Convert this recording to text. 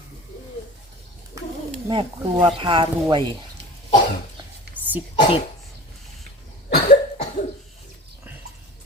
แม่ครัวพารวย 17